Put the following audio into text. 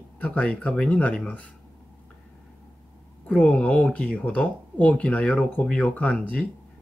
高い壁になります。苦労が大きいほど大きな喜びを感じ、